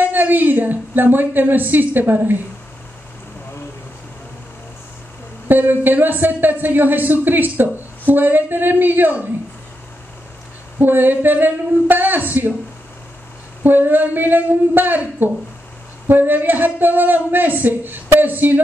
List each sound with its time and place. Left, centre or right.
0.0 s speech: right
5.5 s speech: right
10.8 s speech: right
13.6 s speech: right